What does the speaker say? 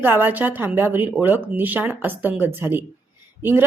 गावाच्या थांब्यावरील ओळख निशाण अस्तंगत झाली. इंग्रज.